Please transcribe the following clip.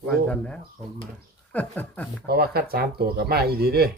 ว่าซั่นแล้วผมมา เพราะว่าคัดสามตัวกับมาอีดีเด้